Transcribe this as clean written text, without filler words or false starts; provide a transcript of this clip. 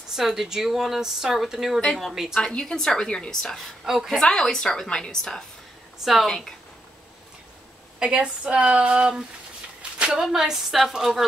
So did you want to start with the new or do you want me to? You can start with your new stuff. Okay. Because I always start with my new stuff. So I think. I guess some of my stuff over